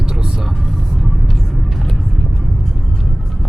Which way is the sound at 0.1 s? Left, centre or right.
Centre.